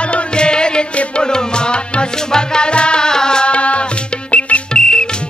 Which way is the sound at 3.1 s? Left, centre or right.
Left.